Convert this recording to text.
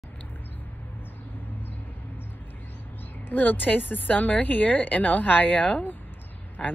Little taste of summer here in Ohio. I